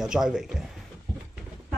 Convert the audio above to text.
有 driveway 嘅。